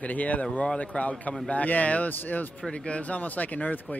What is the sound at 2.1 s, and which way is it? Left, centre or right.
Speech, left.